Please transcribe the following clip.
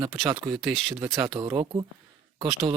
На початку 2020 року коштувало.